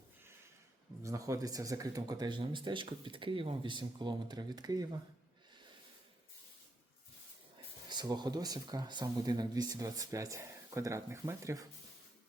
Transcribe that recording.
Знаходиться в закритому котеджному містечку під Києвом, 8 км від Києва. Село Ходосівка, сам будинок 225 квадратних метрів.